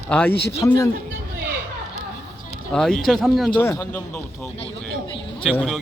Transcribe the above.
아, 23년. 아, 2003년도에. 2003년도부터 제 구력이.